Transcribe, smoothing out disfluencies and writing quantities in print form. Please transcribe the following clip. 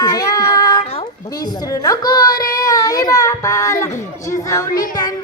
माया. विसरू नको रे आई बापाला, झिजवली त्यांनी.